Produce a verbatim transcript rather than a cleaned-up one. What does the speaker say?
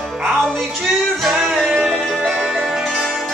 I'll meet you there.